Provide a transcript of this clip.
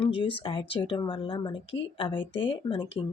Juice add చేయడం వల్ల మనకి అవైతే మనకి.